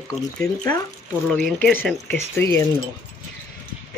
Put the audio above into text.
Contenta por lo bien que estoy yendo.